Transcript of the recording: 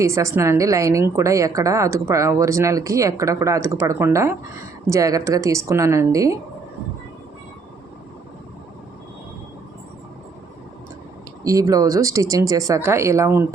తీసేస్తున్నానండి. Lining కూడా ఎక్కడ అతుకు ఒరిజినల్కి ఎక్కడ కూడా అతుకు పడకుండా జాగ్రత్తగా తీసుకున్నానండి. ఈ బ్లౌజు స్టిచ్చింగ్ చేశాక ఇలా ఉంటుంది.